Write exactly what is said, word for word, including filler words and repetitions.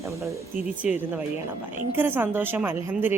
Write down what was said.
നമ്മൾ തിരിച്ചു വരുന്ന വഴിയാണ്. ഭയങ്കര സന്തോഷം, അൽഹംദുലില്ലാ.